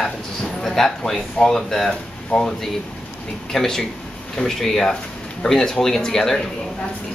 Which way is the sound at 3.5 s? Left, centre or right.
Centre.